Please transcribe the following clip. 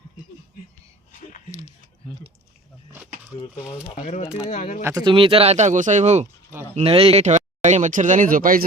आता तुम्ही इथं राहता गोसाई भाऊ, नळे ठेवाय, मच्छरदानी झोपायचं.